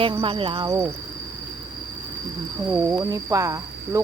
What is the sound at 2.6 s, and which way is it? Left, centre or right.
Speech, centre.